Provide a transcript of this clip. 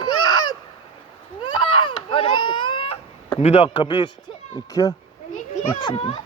Bir dakika, 1, 2, 3.